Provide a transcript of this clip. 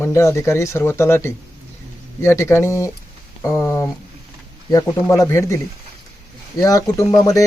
मंडळ अधिकारी, सर्व तलाठी या ठिकाणी या कुटुंबाला भेट दिली. या कुटुंबामध्ये.